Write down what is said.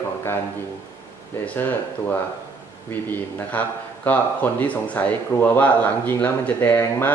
ของการยิง เลเซอร์ตัว V-beam นะครับ ก็คนที่สงสัยกลัวว่าหลังยิงแล้วมันจะแดงมาก